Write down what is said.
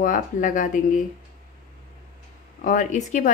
आप लगा देंगे। और इसके बाद।